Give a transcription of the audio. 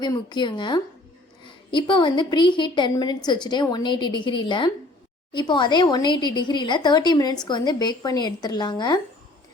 முக்கியங்க. இப்போ வந்து pre heat 10 minutes வச்சுட்டேன் 180 டிகிரியில். இப்போ அதே 180 டிகிரியில் 30 மினிட்ஸ்க்கு வந்து பேக் பண்ணி எடுத்துடலாங்க.